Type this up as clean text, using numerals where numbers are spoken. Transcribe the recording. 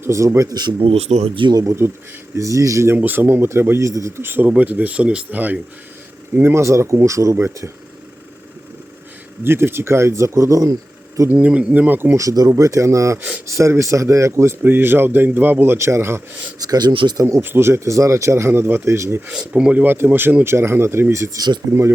То зробити, щоб було з того діло, бо тут із їждженням, бо самому треба їздити, то все робити, десь все не встигаю. Нема зараз кому що робити. Діти втікають за кордон, тут нема кому що доробити, а на сервісах, де я колись приїжджав, день-два була черга, скажімо, щось там обслужити. Зараз черга на 2 тижні. Помалювати машину — черга на 3 місяці, щось підмалювати.